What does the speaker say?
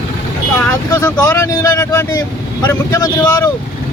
అందుకోసం గౌరవనీయులైనటువంటి మరి ముఖ్యమంత్రి వారు.